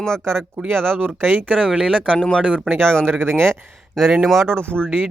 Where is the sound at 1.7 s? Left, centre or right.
Centre.